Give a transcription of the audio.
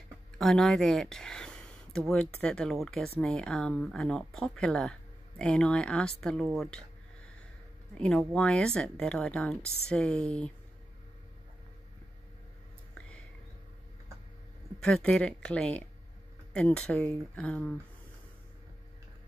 I know that the words that the Lord gives me are not popular, and I ask the Lord, you know, why is it that I don't see prophetically into